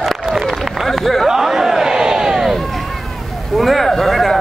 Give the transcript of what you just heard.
Unoya zvakadaro.